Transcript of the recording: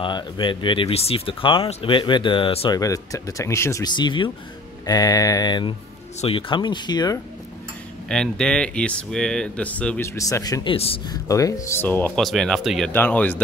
Where they receive the cars, where the technicians receive you. And so you come in here, and there is where the service reception is. Okay, so of course, when after you're done, all is done.